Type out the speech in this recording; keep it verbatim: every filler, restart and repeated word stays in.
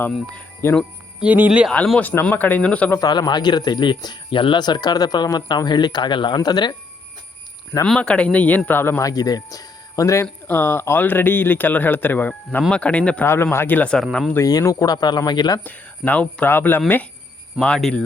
ಏನು ಏನು ಇಲ್ಲಿ ಆಲ್ಮೋಸ್ಟ್ ನಮ್ಮ ಕಡೆಯಿಂದನೂ ಸ್ವಲ್ಪ ಪ್ರಾಬ್ಲಮ್ ಆಗಿರುತ್ತೆ. ಇಲ್ಲಿ ಎಲ್ಲ ಸರ್ಕಾರದ ಪ್ರಾಬ್ಲಮ್ ಅಂತ ನಾವು ಹೇಳಲಿಕ್ಕಾಗಲ್ಲ. ಅಂತಂದರೆ ನಮ್ಮ ಕಡೆಯಿಂದ ಏನು ಪ್ರಾಬ್ಲಮ್ ಆಗಿದೆ ಅಂದರೆ, ಆಲ್ರೆಡಿ ಇಲ್ಲಿ ಕೆಲವ್ರು ಹೇಳ್ತಾರೆ, ಇವಾಗ ನಮ್ಮ ಕಡೆಯಿಂದ ಪ್ರಾಬ್ಲಮ್ ಆಗಿಲ್ಲ ಸರ್, ನಮ್ಮದು ಏನೂ ಕೂಡ ಪ್ರಾಬ್ಲಮ್ ಆಗಿಲ್ಲ, ನಾವು ಪ್ರಾಬ್ಲಮ್ಮೇ ಮಾಡಿಲ್ಲ.